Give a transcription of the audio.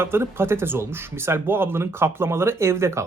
Fiyatları patates olmuş. Misal bu ablanın kaplamaları evde kalmış.